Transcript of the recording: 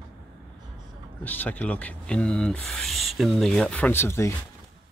Let's take a look in the front of the.